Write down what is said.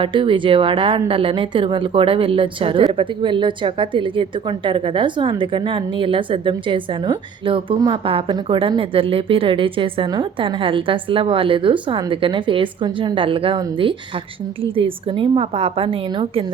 పాటు విజయవాడ అండ్ అలానే తిరుమల కూడా వెళ్ళొచ్చారు. తిరుపతికి వెళ్ళొచ్చాక తెలుగు ఎత్తుకుంటారు కదా, సో అందుకని అన్ని ఇలా సిద్ధం చేశాను. లోపు మా పాపను కూడా నిద్రలేపి రెడీ చేశాను. తన హెల్త్ అసలు బాగాలేదు, సో అందుకనే ఫేస్ కొంచెం డల్గా ఉంది. అక్షంతలు తీసుకుని మా పాప నేను కింద.